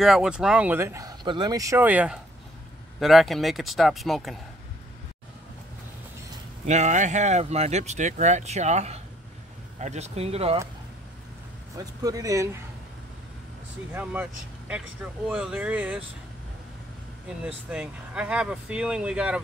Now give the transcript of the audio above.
Out what's wrong with it, but let me show you that I can make it stop smoking. Now I have my dipstick right here. I just cleaned it off. Let's put it in. Let's see how much extra oil there is in this thing. I have a feeling we got a